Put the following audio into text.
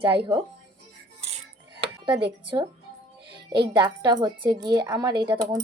যাই হোক, এটা দেখছো, এই দাগটা হচ্ছে গিয়ে আমার এটা তখন।